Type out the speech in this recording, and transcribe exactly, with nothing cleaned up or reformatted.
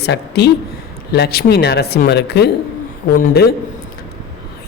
சக்தி லக்ஷ்மி நரசிம்மருக்கு உண்டு.